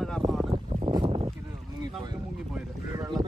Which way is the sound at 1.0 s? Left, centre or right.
Right.